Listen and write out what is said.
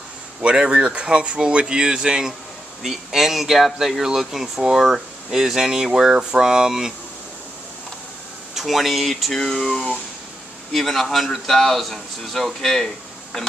Whatever you're comfortable with using. The end gap that you're looking for is anywhere from 20 to even 100 thousandths is okay. The